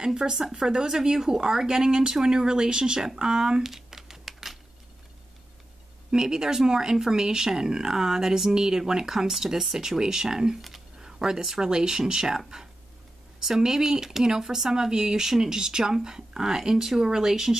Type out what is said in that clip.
And for those of you who are getting into a new relationship, maybe there's more information that is needed when it comes to this situation or this relationship. So maybe, you know, for some of you, you shouldn't just jump into a relationship.